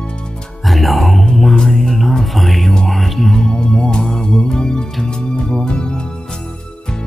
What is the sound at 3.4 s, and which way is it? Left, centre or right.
Music, centre.